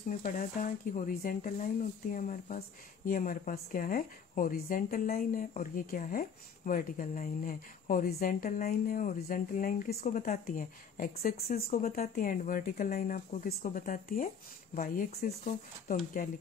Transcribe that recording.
में पढ़ा था कि हॉरिजॉन्टल लाइन होती है हमारे पास। ये हमारे पास क्या है, हॉरिजॉन्टल लाइन है, और ये क्या है, वर्टिकल लाइन है। हॉरिजॉन्टल लाइन है, हॉरिजॉन्टल लाइन किसको बताती है, एक्स एक्सिस को बताती है, and vertical line आपको किसको बताती है, वाई एक्सिस को। तो हम क्या लिख